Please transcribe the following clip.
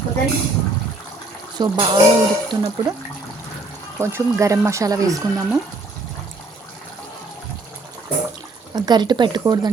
So బాగా ఉడుకుతున్నప్పుడు కొంచెం గరం మసాలా వేసుకుందాము. గరిటె పెట్టకూడదండి.